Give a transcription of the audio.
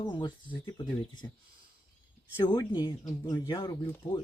Можете зайти подивитися. Сьогодні я роблю по